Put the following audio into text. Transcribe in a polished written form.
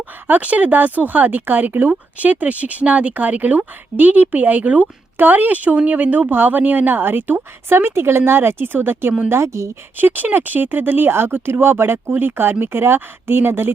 ಅಕ್ಷರ ದಾಸೋಹ ಅಧಿಕಾರಿಗಳು, ಕ್ಷೇತ್ರ ಶಿಕ್ಷಣಾಧಿಕಾರಿಗಳು, ಡಿಡಿಪಿಐಗಳು ಕಾರ್ಯಶೂನ್ಯವೆಂದು ಭಾವನೆಯನ್ನು ಅರಿತು ಸಮಿತಿಗಳನ್ನು ರಚಿಸುವುದಕ್ಕೆ ಮುಂದಾಗಿ ಶಿಕ್ಷಣ ಕ್ಷೇತ್ರದಲ್ಲಿ ಆಗುತ್ತಿರುವ ಬಡ ಕೂಲಿ ಕಾರ್ಮಿಕರ, ದೀನದಲಿತರ.